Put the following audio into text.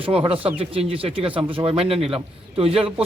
সময় হঠাৎ subject change হয়েছে, ঠিক আছে, আমরা সবাই মান্য নিলাম। তো ওই যে।